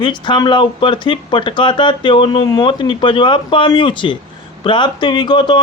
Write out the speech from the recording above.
વીજ થાંભલા ઉપરથી પટકાતા તેઓનું મોત નીપજવા પામ્યું છે. પ્રાપ્ત વિગતો.